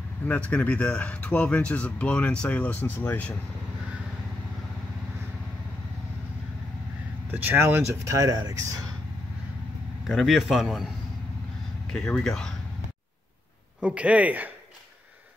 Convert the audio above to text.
And that's gonna be the 12 inches of blown-in cellulose insulation. The challenge of tight attics. Gonna be a fun one. Okay, here we go. Okay.